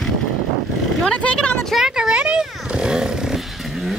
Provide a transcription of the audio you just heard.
You want to take it on the track already?